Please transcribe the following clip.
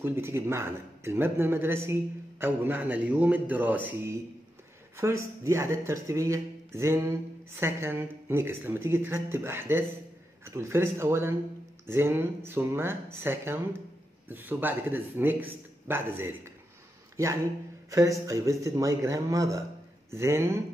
School بتيجي بمعنى المبنى المدرسي أو بمعنى اليوم الدراسي. First دي أعداد ترتيبية، then، second، next. لما تيجي ترتب أحداث هتقول first أولا، then ثم، second بعد كده، next بعد ذلك. يعني first I visited my grandmother، then.